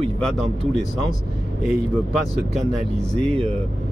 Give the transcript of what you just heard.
Il va dans tous les sens et il ne veut pas se canaliser.